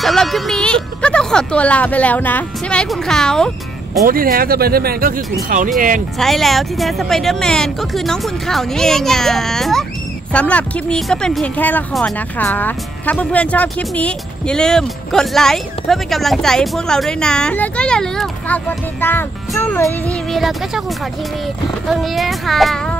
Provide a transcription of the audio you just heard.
สำหรับคลิปนี้ก็ต้องขอตัวลาไปแล้วนะ ใช่ไหมคุณเขา โอ้ที่แท้สไปเดอร์แมนก็คือขุนเขานี่เอง ใช่แล้วที่แท้สไปเดอร์แมนก็คือน้องขุนเขานี่เองนะ สำหรับคลิปนี้ก็เป็นเพียงแค่ละครนะคะ ถ้าเพื่อนๆชอบคลิปนี้ อย่าลืมกดไลค์เพื่อเป็นกำลังใจให้พวกเราด้วยนะ แล้วก็อย่าลืมฝากกดติดตามช่องหนูดีทีวีแล้วก็ช่องคุณเขาทีวี ตรงนี้ด้วยนะคะ